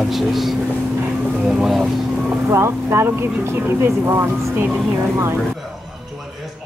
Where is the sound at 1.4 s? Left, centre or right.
Centre.